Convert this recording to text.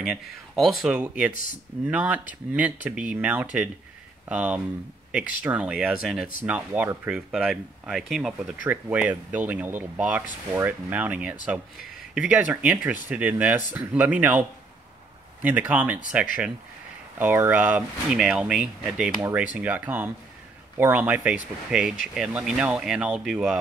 It. Also, it's not meant to be mounted externally, as in it's not waterproof, but I came up with a trick way of building a little box for it and mounting it. So if you guys are interested in this, let me know in the comment section, or email me at davemooreracing.com or on my Facebook page, and let me know, and I'll do a